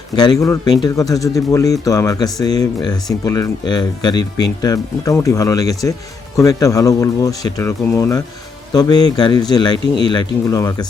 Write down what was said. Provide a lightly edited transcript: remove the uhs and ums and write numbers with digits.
গাড়িগুলোর পেইন্টের কথা যদি বলি তো আমার কাছে সিম্পলের গাড়ির পেইন্টটা মোটামুটি ভালো লেগেছে, খুব একটা ভালো বলবো সেটা রকমও না। তবে গাড়ির যে লাইটিং, এই লাইটিংগুলো আমার কাছে